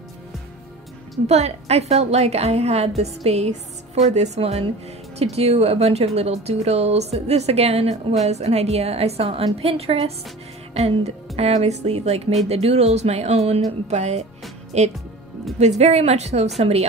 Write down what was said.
But I felt like I had the space for this one to do a bunch of little doodles. This again was an idea I saw on Pinterest, and I obviously like made the doodles my own, but it was very much so somebody